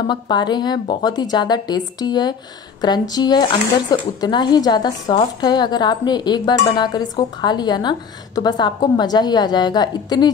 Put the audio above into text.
नमक पारे हैं, बहुत ही ज़्यादा टेस्टी है, क्रंची है, अंदर से उतना ही ज़्यादा सॉफ्ट है। अगर आपने एक बार बनाकर इसको खा लिया ना तो बस आपको मज़ा ही आ जाएगा। इतनी।